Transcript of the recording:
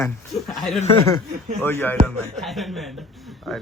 Iron Man. ওই iron man. Iron Man.